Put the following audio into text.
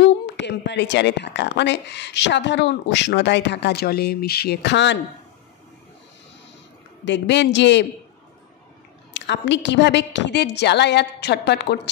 টেম্পারেচারে থাকা, মানে সাধারণ উষ্ণতায় থাকা জলে মিশিয়ে খান। দেখবেন যে আপনি কিভাবে খিদের জ্বালায় আর ছটফট করছেন।